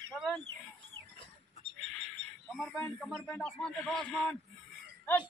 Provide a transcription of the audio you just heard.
7। कमर band, कमर band, आसमान देखो, आसमान। 8।